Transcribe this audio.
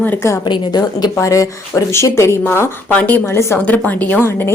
இருக்கு அப்படின்னதும், இங்க பாரு ஒரு விஷயம் தெரியுமா, பாண்டியமான சவுந்தர பாண்டியம் அண்ணனே.